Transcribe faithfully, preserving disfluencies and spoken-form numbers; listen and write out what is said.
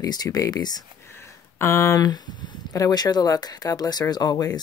These two babies. Um, but I wish her the luck. God bless her as always.